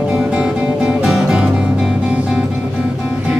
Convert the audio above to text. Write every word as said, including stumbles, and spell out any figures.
(no speech)